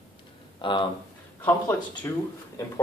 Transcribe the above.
Complex 2,